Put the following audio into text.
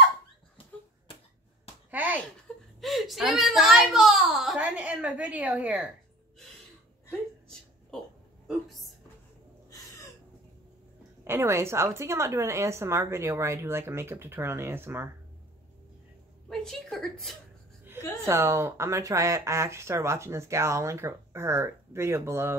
Hey. She hit me in the eyeball. Trying to end my video here. Bitch. Oh, oops. Anyway, so I was thinking about doing an ASMR video where I do like a makeup tutorial on ASMR. My cheek hurts. Good. So I'm going to try it. I actually started watching this gal. I'll link her video below.